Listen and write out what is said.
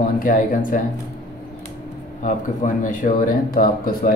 Phone के icons हैं आपके फ़ोन में शो हो रहे हैं, तो आपको स्वाइप।